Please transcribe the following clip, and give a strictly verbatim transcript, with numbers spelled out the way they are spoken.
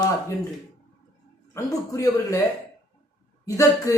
என்று. அன்புக்குரியவர்களே, இதற்கு.